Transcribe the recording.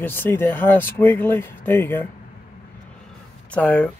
You can see that high squiggly. There you go. So